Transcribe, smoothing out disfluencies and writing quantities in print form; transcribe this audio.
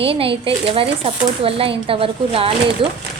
నేనైతే ఎవరి సపోర్ట్ వల్ల ఇంతవరకు రాలేదు.